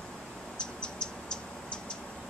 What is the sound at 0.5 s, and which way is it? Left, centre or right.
Cricket, centre.